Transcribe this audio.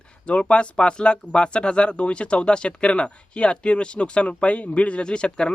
जवळपास 5,62,214 शेतकऱ्यांना ही अतिवृष्टी नुकसान भरपाई बीड जिल्ह्यातील शेतकऱ्यांना.